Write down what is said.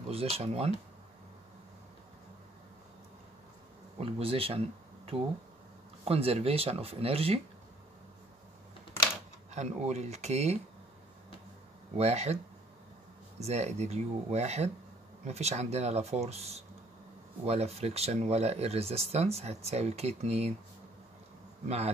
Position 1 وال position 2، conservation of energy. هنقول ال K 1 زائد ال U 1، مفيش عندنا لا force ولا friction ولا resistance، هتساوي K 2 مع.